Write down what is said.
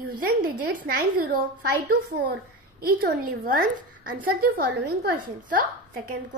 Using digits 90524 each only once, answer the following question. So, second